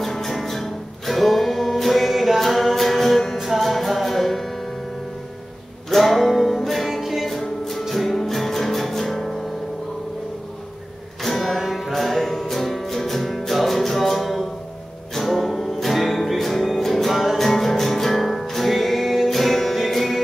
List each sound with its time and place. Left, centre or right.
0.0 s music: centre
5.9 s music: centre
11.2 s music: centre